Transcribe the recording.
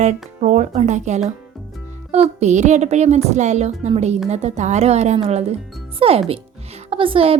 Bread role ഉണ്ടാക്കിയാലോ? അപ്പോൾ പേര് കേട്ടപ്പോഴേ മനസ്സിലായല്ലോ നമ്മുടെ ഇന്നത്തെ താരം ആരാന്നുള്ളത്, സോയാബീൻ. അപ്പോൾ സോയാബീൻ.